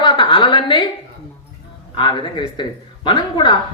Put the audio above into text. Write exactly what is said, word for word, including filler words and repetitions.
తర్వాత అలలన్నీ ఆ విధంగా విస్తరించి మనం కూడా.